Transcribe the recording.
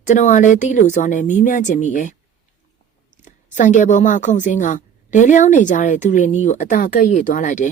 ကျွန်တော်ကလည်းသိလိုစွာနဲ့မေးမြန်းချင်မိရဲ့။ဆိုင်ကယ်ပေါ်မှာခုန်ဆင်းကလဲလျောင်းနေကြတဲ့သူတွေနီးကိုအသာကပ်၍သွားလိုက်တယ်။